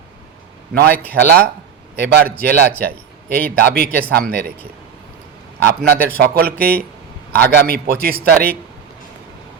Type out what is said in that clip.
নয় খেলা, এবার জেলা চাই, এই দাবিকে সামনে রেখে আপনাদের সকলকেই আগামী 25 তারিখ।